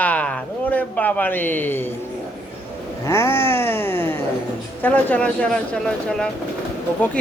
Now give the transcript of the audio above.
ওরে বাবারে, হ্যাঁ, চলো চলো চলো চলো চলো। ওপো কি?